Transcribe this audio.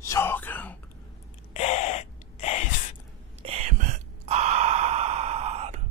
将軍 ASMR。